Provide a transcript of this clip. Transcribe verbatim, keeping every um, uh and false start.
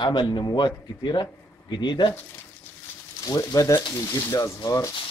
عمل نموات كتيرة جديدة وبدأ يجيب لي أزهار.